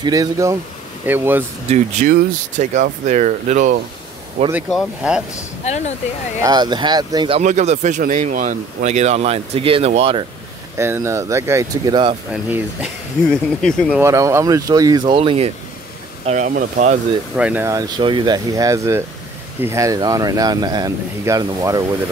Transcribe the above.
Few days ago, it was, do Jews take off their little, what are they called? Hats? I don't know what they are, yeah. The hat things. I'm looking up the official name on when I get online to get in the water. And that guy took it off, and he's in the water. I'm going to show you he's holding it. All right, I'm going to pause it right now and show you that he has it. He had it on right now, and he got in the water with it.